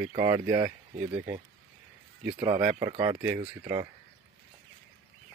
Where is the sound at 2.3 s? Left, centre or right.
Centre.